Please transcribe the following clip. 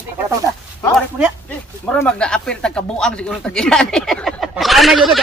Balik mo niya. Mura mag naapil tag kabuang siguro tag. Pasaan na yun.